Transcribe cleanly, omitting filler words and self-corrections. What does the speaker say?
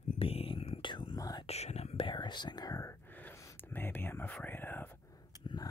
being too much and embarrassing her. Maybe I'm afraid of not.